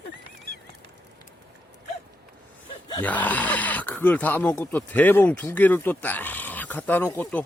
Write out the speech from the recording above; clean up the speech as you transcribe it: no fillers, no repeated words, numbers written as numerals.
야, 그걸 다 먹고 또 대봉 두 개를 또 딱 갖다 놓고 또.